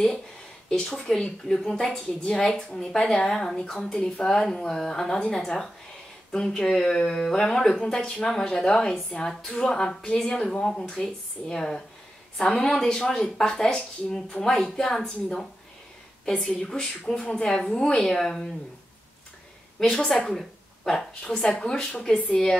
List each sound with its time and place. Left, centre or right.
0.8 s speech: centre
18.0 s speech: centre
19.8 s speech: centre